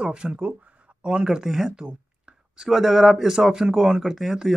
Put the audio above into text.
Option को on करते हैं तो। उसके बाद अगर आप इस ऑप्शन को ऑन करते हैं तो।